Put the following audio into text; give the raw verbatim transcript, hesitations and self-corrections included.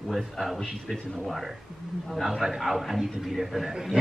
Was uh, when she spits in the water. And I was like, I, I need to be there for that.